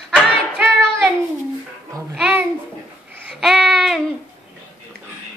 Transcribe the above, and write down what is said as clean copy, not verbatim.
I turtle and.